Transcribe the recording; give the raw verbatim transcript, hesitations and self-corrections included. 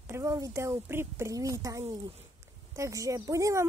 Prvom videu pri privítaní. Takže budem vám